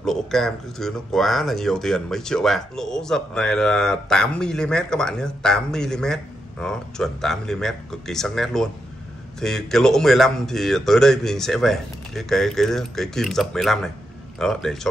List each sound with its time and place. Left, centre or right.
0.0 s speech: centre